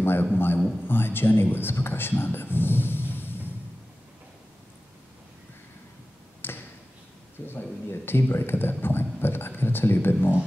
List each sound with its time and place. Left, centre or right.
0.0 s a man's voice: left
6.4 s a sound: left
7.4 s a man's voice: left